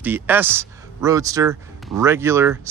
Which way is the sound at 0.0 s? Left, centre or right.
Centre.